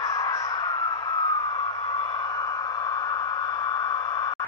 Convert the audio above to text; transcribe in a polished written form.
(no speech)